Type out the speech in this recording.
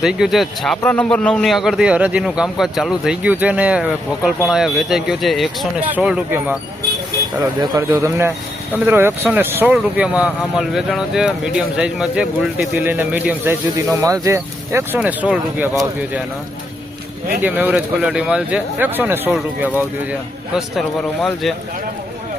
થઈ ગયું છે. છાપરા નંબર 9ની આગળથી હરાજીનું કામકાજ ચાલુ થઈ ગયું છે ને વકલ પણ અહીંયા વેચાઈ ગયો છે 116 રૂપિયામાં. ચાલો, દેખાડી દઉં તમને. તો મિત્રો, 116 રૂપિયામાં આ માલ વેચાણો છે. મીડિયમ સાઇઝમાં છે, ગુલટીથી લઈને મીડિયમ સાઇઝ સુધીનો માલ છે. 116 રૂપિયા ભાવ થયો છે એનો. Medium average quality માલ છે, 116 રૂપિયા ભાવ થયો છે. કસ્તર વાળો માલ છે.